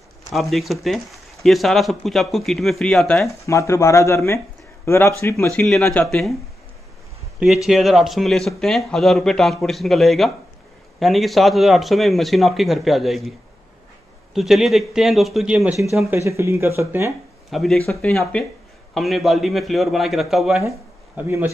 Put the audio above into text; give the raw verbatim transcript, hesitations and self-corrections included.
आप देख सकते हैं ये सारा सब कुछ आपको किट में फ्री आता है मात्र बारह हज़ार में। अगर आप सिर्फ मशीन लेना चाहते हैं तो ये छः हज़ार आठ सौ में ले सकते हैं, हज़ार रुपये ट्रांसपोर्टेशन का लगेगा, यानी कि सात हज़ार आठ सौ में मशीन आपके घर पे आ जाएगी। तो चलिए देखते हैं दोस्तों कि ये मशीन से हम कैसे फिलिंग कर सकते हैं। अभी देख सकते हैं यहाँ पे हमने बाल्टी में फ्लेवर बना के रखा हुआ है। अभी ये मशीन।